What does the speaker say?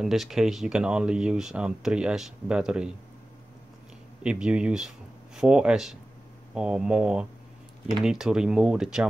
In this case, you can only use 3S battery. If you use 4S or more, you need to remove the jumper.